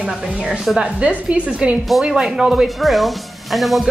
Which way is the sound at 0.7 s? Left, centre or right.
Right.